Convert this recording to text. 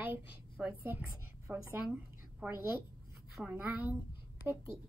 46, 47, 48, 49, 50.